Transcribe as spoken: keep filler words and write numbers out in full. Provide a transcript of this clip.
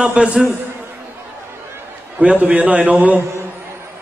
Песен, която ви е най-нова.